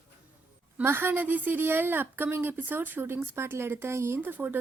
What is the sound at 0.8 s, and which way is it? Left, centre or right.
A woman's voice, right.